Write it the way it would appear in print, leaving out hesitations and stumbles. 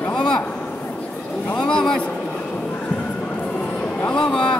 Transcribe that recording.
Голова! Голова, Вася! Голова!